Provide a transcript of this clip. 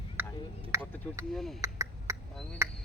কত চড়ছি জানো? ভাঙবে না।